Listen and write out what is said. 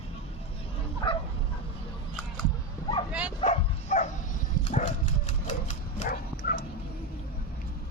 Red.